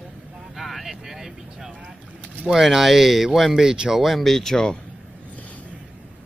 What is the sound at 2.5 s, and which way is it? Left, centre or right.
Speech, centre.